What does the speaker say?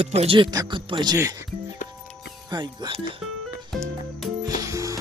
पाहिजे, ताकद पाहिजे. हाय ग.